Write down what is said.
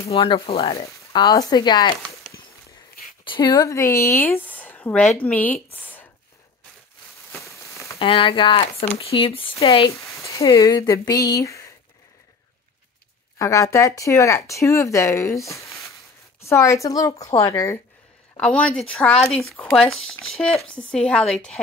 Wonderful at it. I also got two of these red meats. And I got some cube steak too, the beef. I got that too. I got two of those. Sorry, it's a little cluttered. I wanted to try these Quest chips to see how they taste.